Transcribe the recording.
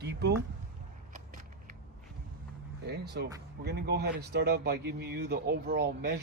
Depot. Okay, so we're gonna go ahead and start off by giving you the overall measurement.